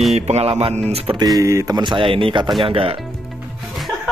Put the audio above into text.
Pengalaman seperti teman saya ini katanya nggak.